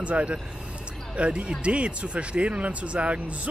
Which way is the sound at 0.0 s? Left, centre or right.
Right.